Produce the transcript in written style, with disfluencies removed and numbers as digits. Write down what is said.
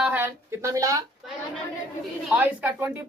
है। कितना मिला? और इसका 20।